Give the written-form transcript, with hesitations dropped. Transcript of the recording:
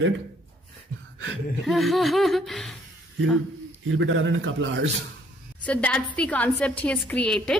He'll be done in a couple hours. So that's the concept he has created.